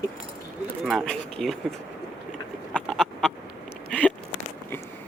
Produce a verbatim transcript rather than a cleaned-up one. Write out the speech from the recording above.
நான் கீழே.